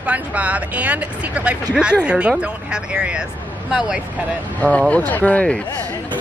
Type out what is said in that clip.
SpongeBob and Secret Life of Pets, Did you get your hair done? and they don't have areas. My wife cut it. Oh, it looks great.